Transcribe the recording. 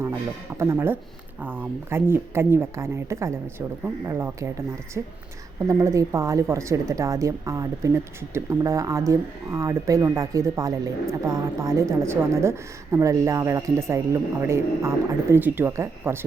ആണല്ലോ. അപ്പം നമ്മൾ കഞ്ഞി വെക്കാനായിട്ട് കലം വെച്ച് കൊടുക്കും, വെള്ളമൊക്കെ ആയിട്ട് നിറച്ച്. അപ്പം നമ്മളിത് ഈ പാല് കുറച്ചെടുത്തിട്ട് ആദ്യം ആ അടുപ്പിന് ചുറ്റും നമ്മുടെ ആദ്യം ആ അടുപ്പയിലുണ്ടാക്കിയത് പാലല്ലേ, അപ്പോൾ ആ പാല് തിളച്ച് വന്നത് നമ്മളെല്ലാ വിളക്കിന്റെ സൈഡിലും അവിടെ ആ അടുപ്പിന് ചുറ്റുമൊക്കെ കുറച്ച്.